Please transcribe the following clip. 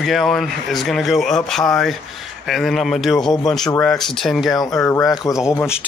Gallon is going to go up high, and then I'm going to do a whole bunch of racks, a 10 gallon or a rack with a whole bunch of